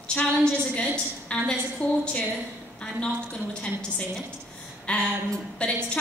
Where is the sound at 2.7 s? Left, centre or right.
Centre.